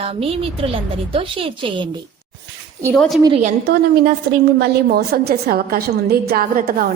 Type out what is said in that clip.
మీ మిత్రులందరితో share చేయండి. ఈరోజు మీరు ఎంతో నమ్మిన స్త్రీ మిమ్మల్ని మోసం చేసే అవకాశం ఉంది. జాగ్రత్తగా.